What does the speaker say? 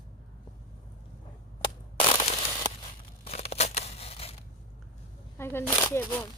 I can save.